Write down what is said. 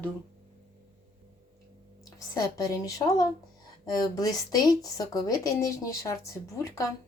Все перемішала, блистить, соковитий нижній шар, цибулька.